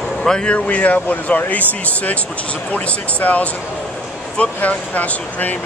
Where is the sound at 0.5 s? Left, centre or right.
Left.